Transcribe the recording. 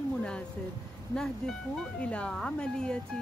المناسب. نهدف إلى عملية.